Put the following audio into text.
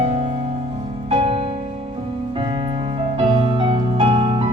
(no speech)